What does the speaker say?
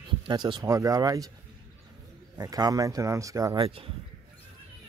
That's a small garage, a car maintenance garage.